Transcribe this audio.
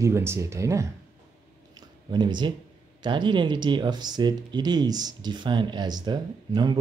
Given set, हैन? भनेपछि cardinality of set, it is defined as the number.